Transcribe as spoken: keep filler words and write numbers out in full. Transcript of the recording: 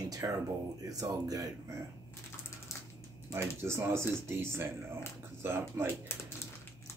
Terrible, it's all good, man. Like, just as long as it's decent, though. Because I'm like,